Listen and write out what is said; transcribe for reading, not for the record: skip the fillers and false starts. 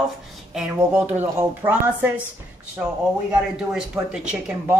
And we'll go through the whole process. So all we got to do is put the chicken bone.